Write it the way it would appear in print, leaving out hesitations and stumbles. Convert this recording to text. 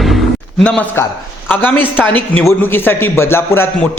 नमस्कार. आगामी स्थानिक निवडणुकीसाठी बदलापुरात मोठे